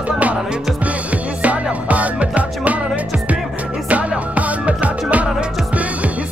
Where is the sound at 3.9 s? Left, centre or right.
Right.